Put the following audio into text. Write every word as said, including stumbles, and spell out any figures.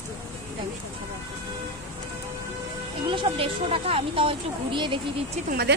এগুলো সব দেড়শো টাকা। আমি তাও একটু ঘুরিয়ে দেখিয়ে দিচ্ছি তোমাদের।